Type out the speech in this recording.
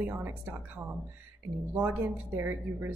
Onyx.com, and you log in there, you